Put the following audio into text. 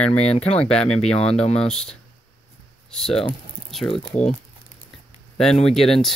Iron Man, kind of like Batman Beyond almost. So, it's really cool. Then we get into